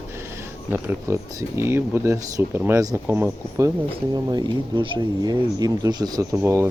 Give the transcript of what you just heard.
Наприклад, і буде супер. Моя знакома купила, знайома, і дуже є їм дуже задоволена.